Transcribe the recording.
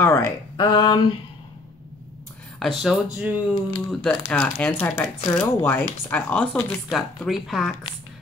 All right. I showed you the antibacterial wipes. I also just got 3 packs.